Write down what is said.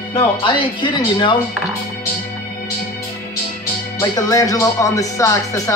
No, I ain't kidding, you know. Michelangelo on the socks, that's how.